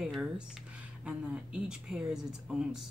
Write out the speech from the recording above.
Pairs, and that each pair is its own.